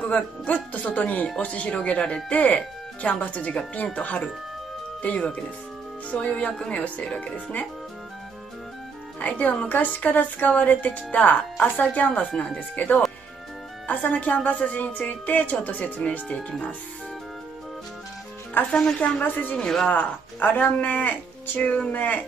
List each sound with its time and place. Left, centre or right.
0.0 s speech: left
9.2 s speech: left
18.7 s speech: centre
19.2 s speech: left
19.5 s speech: centre
19.9 s speech: left
21.9 s speech: left